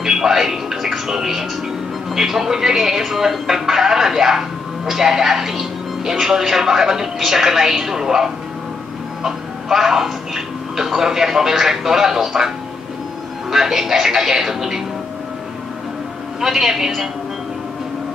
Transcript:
Pak itu fix. Pokoknya kayak influencer makanan ya, mesti hati-hati. Influencer makanan itu bisa kena itu loh. Apa? Tegur tiap pemilik restoran dong. Pernah deh, nggak sengaja itu Budi. Mau dia bilang.